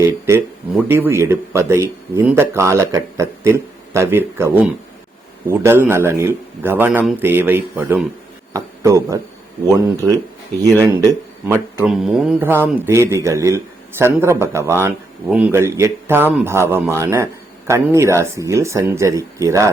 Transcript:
கேட்டு முடிவு எடுப்பதை இந்த காலகட்டத்தில் தவிர்க்கவும். உடல் நலனில் கவனம் தேவைப்படும். அக்டோபர் 1, 2 மற்றும் 3ஆம் தேதிகளில் சந்திர பகவான் உங்கள் 8ஆம் பாவமான கன்னி ராசியில் சஞ்சரிக்கிறார்.